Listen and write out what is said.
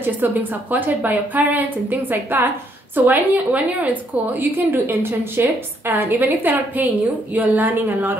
You're still being supported by your parents and things like that. So when you're in school, you can do internships, and even if they're not paying you, you're learning a lot.